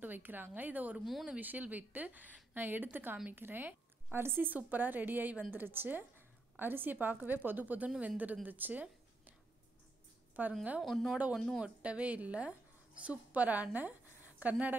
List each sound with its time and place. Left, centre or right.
0.0 s a woman's voice: right
10.4 s a woman's voice: right
10.8 s speech: centre
11.6 s a woman's voice: centre